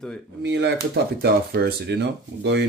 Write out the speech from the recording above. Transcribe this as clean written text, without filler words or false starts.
To it, man. Me like to top it off first, you know. I'm going